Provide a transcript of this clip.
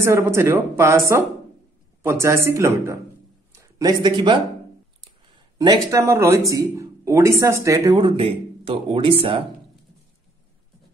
ହିସାବରେ ପଚାରିବ, 585 kilometre. Next ଦେଖିବା। ନେକ୍ସଟ ଆମର ରହିଛି ଓଡ଼ିଶା ଷ୍ଟେଟହୁଡ ଡେ। ତ ଓଡ଼ିଶା।